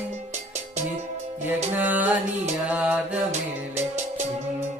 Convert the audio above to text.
ನಿತ್ಯ ಜ್ಞಾನಿಯಾದ ಮೇಲೆ.